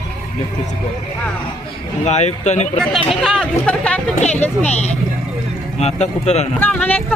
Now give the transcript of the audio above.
Leprosy colony. मग आयुक्तांनी त्यांनी काय अजून तर काय केलेच नाही. मग आता कुठं राहणार? आम्हाला एक.